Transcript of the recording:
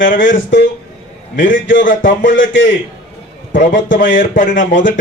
నెరవేరుస్తూ నిరుద్యోగ తమ్ముళ్ళకి ప్రభుత్వం ఏర్పడిన మొదటి